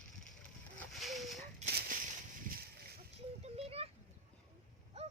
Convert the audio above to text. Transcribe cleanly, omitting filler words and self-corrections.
Action camera.